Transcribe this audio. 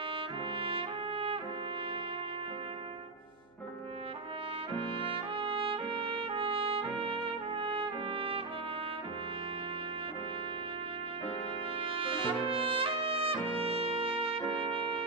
(no speech)